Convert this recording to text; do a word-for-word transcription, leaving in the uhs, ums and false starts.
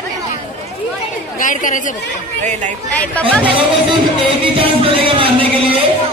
Guide करायचं फक्त. और बॉलर को सिर्फ एक ही चांस मिलेगा मारने के लिए।